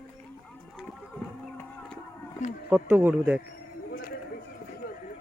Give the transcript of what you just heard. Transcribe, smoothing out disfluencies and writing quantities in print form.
কত গরু দেখ।